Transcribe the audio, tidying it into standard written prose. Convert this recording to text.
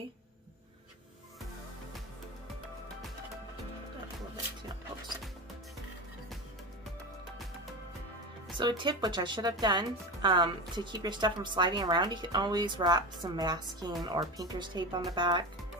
So a tip, which I should have done, to keep your stuff from sliding around, you can always wrap some masking or painter's tape on the back.